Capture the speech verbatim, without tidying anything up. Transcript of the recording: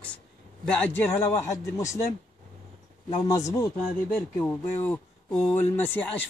بأجرها لواحد مسلم؟ لو مزبوط هذه بركة والمسيح.